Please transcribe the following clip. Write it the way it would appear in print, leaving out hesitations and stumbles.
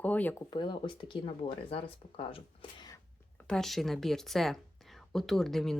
Кого я купила ось такі набори. Зараз покажу. Перший набір — це Autour de.